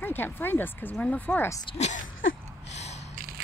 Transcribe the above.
Probably can't find us because we're in the forest.